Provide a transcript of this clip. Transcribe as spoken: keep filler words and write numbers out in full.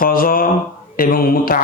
কজা এবং মুতা।